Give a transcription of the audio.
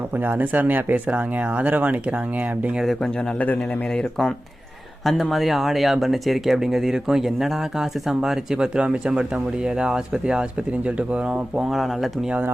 கொஞ்சம் அனுசரணையாக பேசுகிறாங்க, ஆதரவாக நிற்கிறாங்க அப்படிங்கிறது கொஞ்சம் நல்லது நிலைமையில் இருக்கும். அந்த மாதிரி ஆடை ஆபரண சேர்க்கை அப்படிங்கிறது இருக்கும். என்னடா காசு சம்பாரித்து 10 ரூபா மிச்சப்படுத்த முடியலை, ஆஸ்பத்திரி ஆஸ்பத்திரின்னு சொல்லிட்டு போகிறோம், போங்கடா நல்ல துணியாவது.